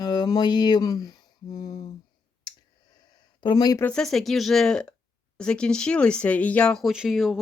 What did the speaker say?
Про мої процеси, які вже закінчилися, і я хочу його.